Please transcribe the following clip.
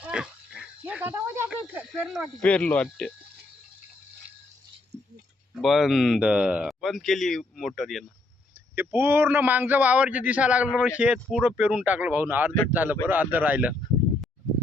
हे दादा आपले पेरलं वाटतं. पेरलं वाटते. बंद बंद केली मोटर यानं. ते पूर्ण मागचं वावर जे दिसायला लागलं ना, शेत पुरं पेरून टाकलं भाऊ. अर्धच झालं बरं, अर्ध राहिलं.